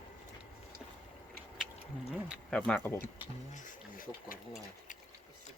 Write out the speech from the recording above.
แซ่บมากครับผม กรอบๆหน่อย